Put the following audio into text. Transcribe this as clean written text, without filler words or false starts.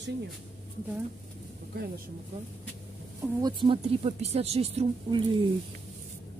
Да. Какая наша мука? Вот, смотри, по 56 рублей.